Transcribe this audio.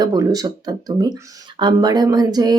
बोलू शकतात तुम्ही. आंबाड्या म्हणजे.